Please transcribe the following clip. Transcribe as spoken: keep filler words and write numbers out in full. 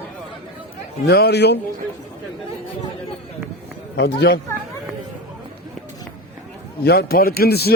Ne arıyorsun? Hadi gel. Ya parkın dışına.